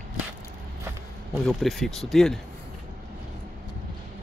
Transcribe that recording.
Vamos ver o prefixo dele.